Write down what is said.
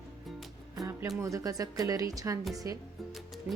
आपल्या मोदकाचा कलरही छान दिसेल. आणि